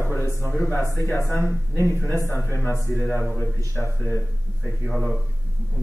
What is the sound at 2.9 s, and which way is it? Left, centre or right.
Speech, left.